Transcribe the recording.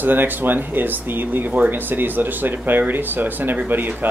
So the next one is the League of Oregon Cities legislative priorities. So I sent everybody a